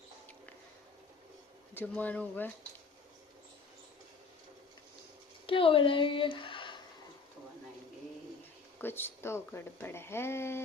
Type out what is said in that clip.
જમવાનું હવે ક્યાં બનાવેંગે? तो बनाएंगे। कुछ तो गड़बड़ है।